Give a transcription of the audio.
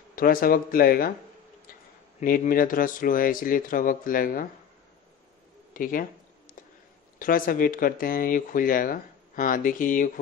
थोड़ा सा वक्त लगेगा, नेट मेरा थोड़ा स्लो है इसलिए थोड़ा वक्त लगेगा, ठीक है। थोड़ा सा वेट करते हैं, ये खुल जाएगा। हाँ देखिए ये।